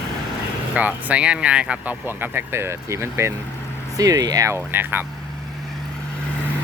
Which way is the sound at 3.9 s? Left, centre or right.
Right.